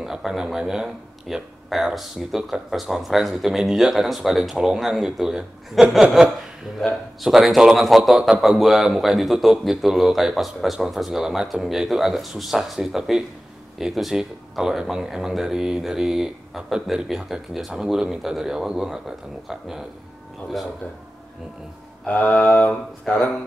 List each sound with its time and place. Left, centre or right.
0.0 s speech: centre
7.2 s speech: centre
22.0 s mantra: left
22.7 s speech: centre